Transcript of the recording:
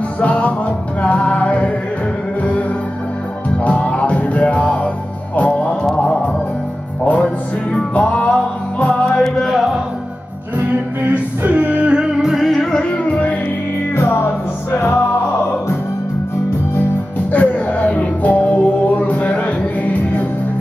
Saamad näed, kaari pealt oma maa, otsin ma ei pea kinni silmi või leida sealt. Ühel pool merepiir.